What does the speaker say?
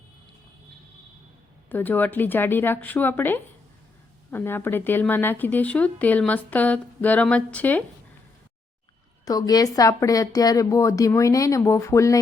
તો જો આટલી જાડી રાખશું આપણે અને આપણે તેલમાં નાખી દઈશું. તેલ મસ્ત ગરમ જ છે. તો ગેસ આપણે અત્યારે બહુ ધીમોય નહીં ને બહુ ફૂલ નહીં.